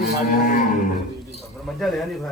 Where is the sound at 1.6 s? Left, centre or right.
Centre.